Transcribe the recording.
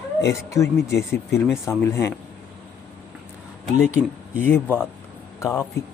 Excuse me जैसी फिल्में शामिल हैं। लेकिन ये बात काफ़ी।